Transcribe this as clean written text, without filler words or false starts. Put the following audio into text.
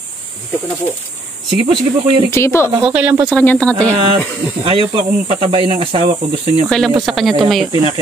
Dito ko na po. Sige po, Kuya Rick. Sige po, okay lang po sa kanya tangataya. Ayaw po akong patabain ng asawa ko. Gusto niya. Okay lang po sa kanya tumayo.